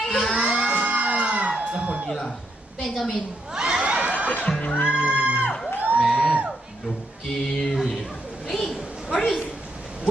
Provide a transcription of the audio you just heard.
แล้วคนนี้ล่ะ เบนจามิน แม่นุกกี้ เฮ้ย What is